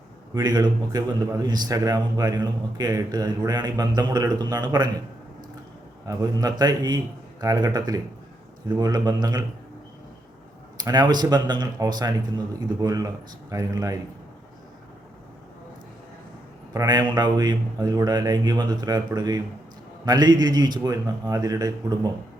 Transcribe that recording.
വിളികളും ഒക്കെ ബന്ധം, അത് ഇൻസ്റ്റാഗ്രാമും കാര്യങ്ങളും ഒക്കെ ആയിട്ട് അതിലൂടെയാണ് ഈ ബന്ധം ഉടലെടുക്കുന്നതാണ് പറഞ്ഞത്. അപ്പോൾ ഇന്നത്തെ ഈ കാലഘട്ടത്തിൽ ഇതുപോലുള്ള ബന്ധങ്ങൾ, അനാവശ്യ ബന്ധങ്ങൾ അവസാനിക്കുന്നത് ഇതുപോലുള്ള കാര്യങ്ങളിലായിരിക്കും. പ്രണയമുണ്ടാവുകയും അതിലൂടെ ലൈംഗിക ബന്ധത്തിലേർപ്പെടുകയും നല്ല രീതിയിൽ ജീവിച്ചു പോയിരുന്ന ആതിരയുടെ കുടുംബം.